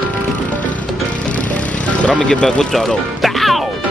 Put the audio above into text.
But I'm gonna get back with y'all though. Bow!